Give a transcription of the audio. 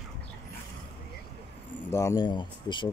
Ang dami oh. Fish.